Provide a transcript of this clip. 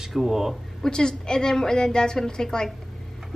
School. Which is, and then that's going to take like.